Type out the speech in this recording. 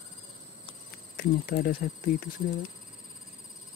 Ternyata ada satu itu saudara.